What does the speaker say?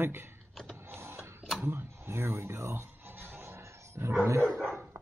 Come on, there we go. That way.